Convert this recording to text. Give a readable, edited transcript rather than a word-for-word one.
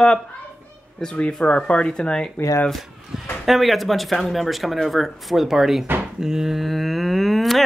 Up. This will be for our party tonight. And we got a bunch of family members coming over for the party.